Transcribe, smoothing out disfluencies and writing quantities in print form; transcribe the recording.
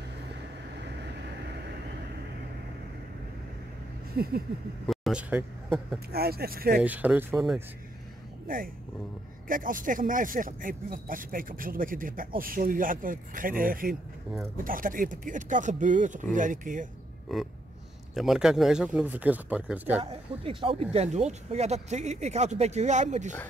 Hij is gek. Hij is echt gek. Hij schreeuwt voor niks. Nee. Kijk, als ze tegen mij zeggen, hé, buurman, pas een beetje op, je een beetje dichtbij. Oh, sorry, ja, ik ben geen erg in. Ja. Met achter in parkeer. Het kan gebeuren, toch iedere keer. Ja, maar kijk, nou, hij is ook nog verkeerd geparkeerd. Kijk. Ja, goed, ik sta ook niet denderend. Maar ja, ik houd het een beetje ruim. Het is